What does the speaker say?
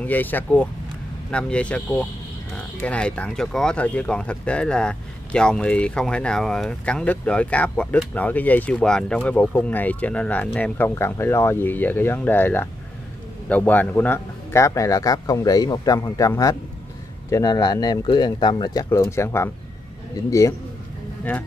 Dây sa cua, 5 dây sa cua. Cái này tặng cho có thôi chứ còn thực tế là tròn thì không thể nào cắn đứt đổi cáp hoặc đứt nổi cái dây siêu bền trong cái bộ khung này, cho nên là anh em không cần phải lo gì về cái vấn đề là độ bền của nó. Cáp này là cáp không rỉ 100% hết, cho nên là anh em cứ yên tâm là chất lượng sản phẩm vĩnh viễn nha.